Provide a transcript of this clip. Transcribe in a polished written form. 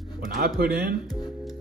When I put in